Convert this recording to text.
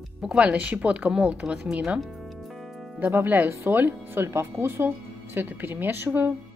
Буквально щепотка молотого тмина. Добавляю соль, соль по вкусу. Все это перемешиваю.